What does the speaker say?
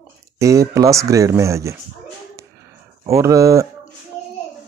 A+ grade में है ये। और।